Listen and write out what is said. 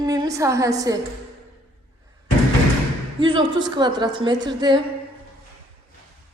Ümumi sahəsi 130 kvadrat metrdir.